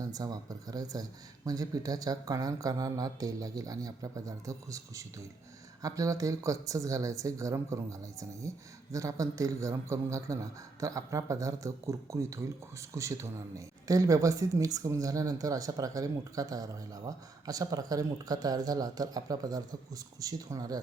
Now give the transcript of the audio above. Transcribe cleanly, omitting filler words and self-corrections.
वापर करायचा आहे, म्हणजे पिठाच्या कणांकणांना तेल लागेल आणि आपला पदार्थ खुसखुशीत होईल. आपल्याला तेल कच्चंच घालायचं आहे, गरम करून घालायचं नाही. जर आपण तेल गरम करून घातलं ना तर आपला पदार्थ कुरकुरीत होईल, खुसखुशीत होणार नाही. तेल व्यवस्थित मिक्स करून झाल्यानंतर अशा प्रकारे मुटका तयार व्हायला हवा. अशा प्रकारे मुटका तयार झाला तर आपला पदार्थ खुसखुशीत होणार आहे.